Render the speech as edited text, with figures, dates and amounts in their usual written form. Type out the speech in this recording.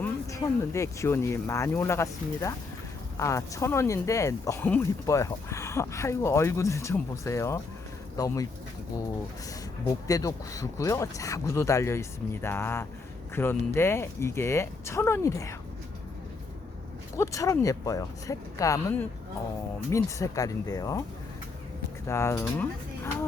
추웠는데 기온이 많이 올라갔습니다. 아, 1,000원인데 너무 이뻐요. 아이고, 얼굴을 좀 보세요. 너무 이쁘고 목대도 굵고요. 자구도 달려 있습니다. 그런데 이게 1,000원이래요. 꽃처럼 예뻐요. 색감은 민트 색깔인데요. 그 다음.